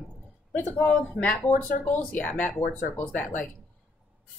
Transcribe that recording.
What is it called? Mat board circles? Yeah, mat board circles that like